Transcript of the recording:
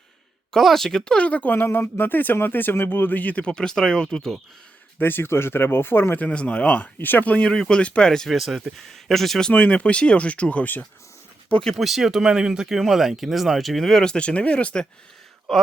Калачики теж такого натицяв, натицяв, не було де діти, попристраював тут. Десь їх теж треба оформити, не знаю. А, і ще планую колись перець висадити. Я щось весною не посіяв, щось чухався. Поки посіяв, то в мене він такий маленький. Не знаю, чи він виросте, чи не виросте.